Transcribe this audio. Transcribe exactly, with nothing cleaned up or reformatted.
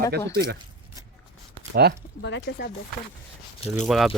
अभ्यास होतोय का? हा. बघा कसा अभ्यास करतो. तर बघा.